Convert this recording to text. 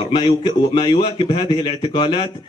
ما يواكب هذه الاعتقالات.